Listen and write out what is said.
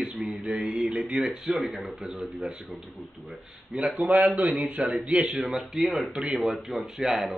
Le direzioni che hanno preso le diverse controculture. Mi raccomando, inizia alle 10 del mattino, il primo è il più anziano.